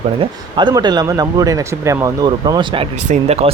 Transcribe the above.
பண்ணுங்கள். அது மட்டும் இல்லாமல் நம்மளுடைய நக்ஷபிரியாமா வந்து ஒரு ப்ரொமோஷன் ஆக்டிவிட்டிஸ் இந்த காஸ்ட்.